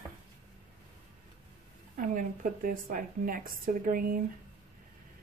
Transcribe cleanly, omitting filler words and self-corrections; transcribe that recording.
I'm going to put this like next to the green.